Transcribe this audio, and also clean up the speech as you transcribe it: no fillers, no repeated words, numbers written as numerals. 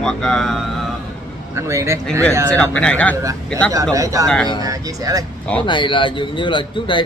Hoặc anh Quyền đi. Anh Quyền sẽ đọc cái này ha. Cái tab cộng đồng của Nga. Chia sẻ đây. Cái này là dường như là trước đây.